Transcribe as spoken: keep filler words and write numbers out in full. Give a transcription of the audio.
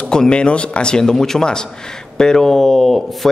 Con menos haciendo mucho más. Pero fue